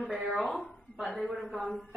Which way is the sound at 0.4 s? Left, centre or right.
Centre.